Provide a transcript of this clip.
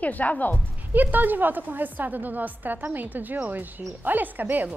Que eu já volto. E tô de volta com o resultado do nosso tratamento de hoje. Olha esse cabelo.